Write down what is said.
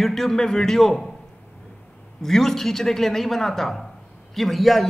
YouTube में video views खींचने के लिए नहीं बनाता कि भैया।